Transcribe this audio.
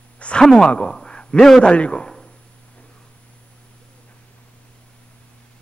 사모하고 매어 달리고.